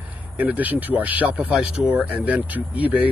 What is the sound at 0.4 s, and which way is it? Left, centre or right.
Speech, right.